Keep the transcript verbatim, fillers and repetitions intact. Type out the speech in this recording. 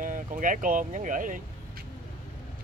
Con gái cô không nhắn gửi đi.